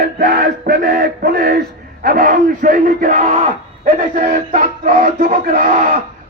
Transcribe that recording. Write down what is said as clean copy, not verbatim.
দেশ প্রেমিক পুলিশ এবং সৈনিকেরা, এদেশের ছাত্র যুবকেরা।